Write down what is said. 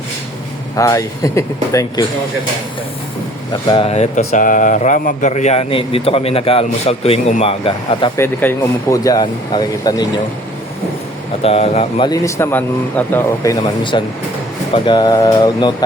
Hi. Thank you. Okay, thanks. At ito sa Rama Biryani, dito kami nag-aalmusal tuwing umaga. At pwede kayong umupo dyan, makikita ninyo. At malinis naman at okay naman. Minsan pag no.